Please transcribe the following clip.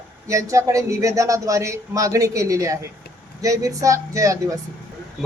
यांच्याकडे निवेदनाद्वारे मागणी केलेली आहे. जय बिरसा, जय आदिवासी.